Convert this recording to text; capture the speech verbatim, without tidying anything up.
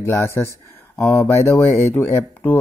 Glasses. অঁ, by the ৱে, এইটো এপটো।